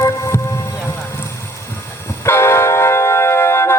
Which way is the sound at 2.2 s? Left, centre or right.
Left.